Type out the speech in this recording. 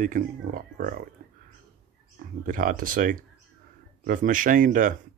You can, where are we? A bit hard to see. But I've machined a